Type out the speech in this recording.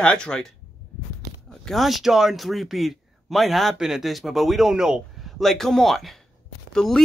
That's right. A gosh darn three-peat might happen at this point, but we don't know. Like, come on. The